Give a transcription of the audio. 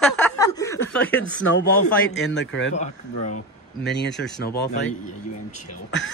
Fucking snowball fight in the crib. Fuck, bro. Miniature snowball fight. Yeah, you am chill.